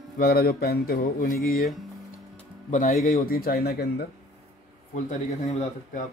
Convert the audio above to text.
वगैरह जो पहनते हो उन्हीं की ये बनाई गई होती है चाइना के अंदर। फुल तरीके से नहीं बता सकते आप।